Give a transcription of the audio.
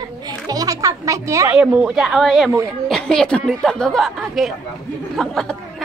Cha ia hai thot bai chia. Cha ia mu, cha ơi, ia mu. Ia tong đi tong tong, ke. Tong.